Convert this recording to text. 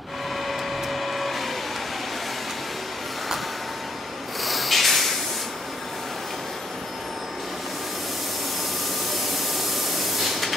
(no speech)